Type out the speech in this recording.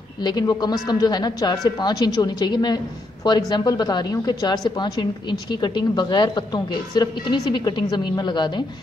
लेकिन वो कम से कम जो है ना 4 से 5 इंच होनी चाहिए। मैं फॉर एग्जांपल बता रही हूँ कि 4 से 5 इंच की कटिंग बग़ैर पत्तों के, सिर्फ इतनी सी भी कटिंग ज़मीन में लगा दें।